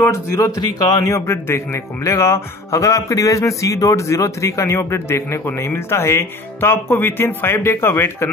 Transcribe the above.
03 का new update देखने को मिलेगा। अगर आपके डिवाइस में C.03 का न्यू अपडेट देखने को नहीं मिलता है तो आपको with in 5 day का वेट करना।